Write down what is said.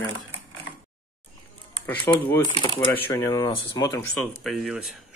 Прошло двое суток выращивания ананаса. Смотрим, что тут появилось.